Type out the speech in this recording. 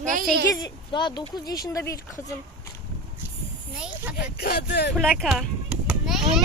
Daha 8, daha 9 yaşında bir kızım. Neyi kapatacak? Kadın. Plaka. Neyi?